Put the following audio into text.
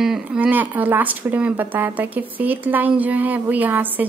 मैंने last video में बताया था कि फेथ लाइन जो है वो यहाँ से।